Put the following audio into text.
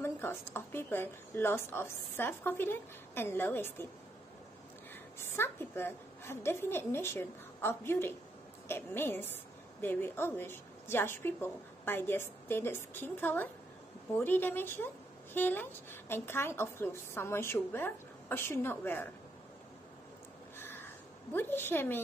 Cause of people loss of self-confidence and low esteem. Some people have definite notion of beauty. It means they will always judge people by their standard skin color, body dimension, hair length, and kind of clothes someone should wear or should not wear. Body shaming.